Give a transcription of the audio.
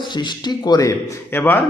সৃষ্টি করে। এবার।